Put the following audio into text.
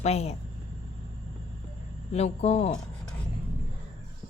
8แล้วก็